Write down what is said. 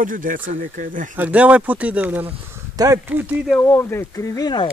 Dođu deca nekad. A gde ovaj put ide ovde? Taj put ide ovde, krivina je.